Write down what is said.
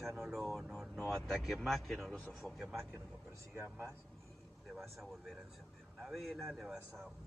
Ya no ataque más, que no lo sofoque más, que no lo persiga más, y le vas a volver a encender una vela, le vas a